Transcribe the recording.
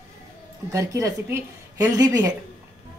घर की recipe healthy भी है।